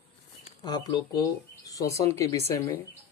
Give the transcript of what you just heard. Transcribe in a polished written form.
आप लोग को श्वसन के विषय में।